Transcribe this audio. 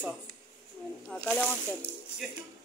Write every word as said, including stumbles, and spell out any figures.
Bueno, acá lo vamos a hacer.